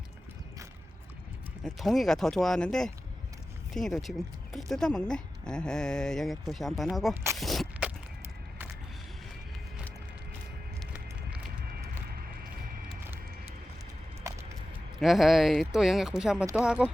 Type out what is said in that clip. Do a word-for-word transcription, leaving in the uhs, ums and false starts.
동이가 더 좋아하는데 팅이도 지금 풀 뜯어먹네. 에헤, 영역 표시 한번 하고. 에헤이, 또 영역 표시 한번 또 하고.